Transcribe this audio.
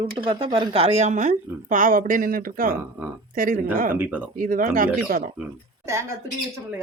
விட்டு பார்த்தா பாருங்க, கரையாம பாவு அப்படியே நின்றுட்டு இருக்கா. தெரியுதுங்களா? கம்பி பதம். இதுதான் கம்பி பதம். தேங்காய் துருவி வச்சோம் இல்லையா?